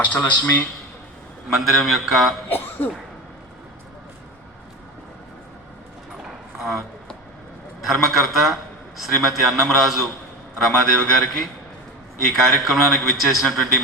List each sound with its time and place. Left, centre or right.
0.0 s a man's voice: left
1.5 s a man's voice: centre
2.5 s a sound: left
6.6 s a sound: centre
7.9 s a man's voice: centre
10.7 s a man's voice: centre